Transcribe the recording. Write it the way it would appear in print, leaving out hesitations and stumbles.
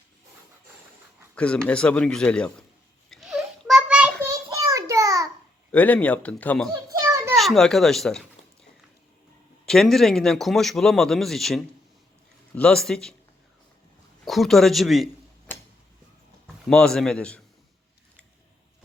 Kızım, hesabını güzel yap. Baba kesiyordu. Öyle mi yaptın? Tamam. Kesiyordu. Şimdi arkadaşlar, kendi renginden kumaş bulamadığımız için lastik kurtarıcı bir malzemedir.